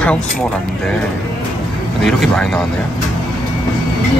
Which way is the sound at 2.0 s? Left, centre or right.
Centre.